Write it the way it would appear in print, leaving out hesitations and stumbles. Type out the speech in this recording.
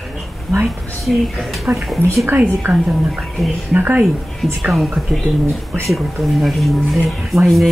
毎年やっぱり短い時間じゃなくて長い時間をかけてのお仕事になるので、毎年。